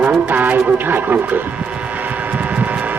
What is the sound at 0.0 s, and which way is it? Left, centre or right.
Music, right.